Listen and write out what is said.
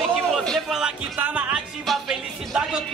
Que você falar que tá na ativa, felicidade outro.